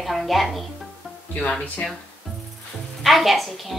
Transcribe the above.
Come and get me. Do you want me to? I guess you can.